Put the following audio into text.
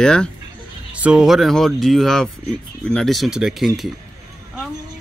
Yeah. So what and what do you have in addition to the kenkey?